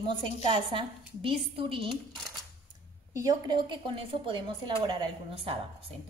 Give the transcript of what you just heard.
En casa bisturí, y yo creo que con eso podemos elaborar algunos ábacos.